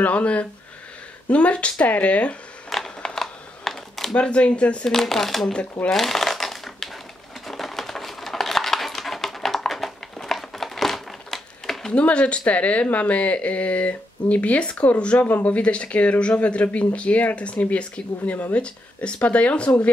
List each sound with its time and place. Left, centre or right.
0.0 s speech: left
2.7 s a sound: centre
4.1 s speech: left
4.8 s speech: centre
5.9 s crumpling: centre
7.4 s a sound: centre
10.1 s crumpling: centre
11.9 s speech: left